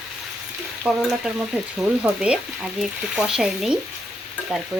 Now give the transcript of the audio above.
করলাটার মধ্যে ঝোল হবে, আগে একটু কষাই নেই, তারপরে।